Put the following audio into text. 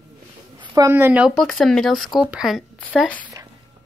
From the Notebooks of Middle School Princess.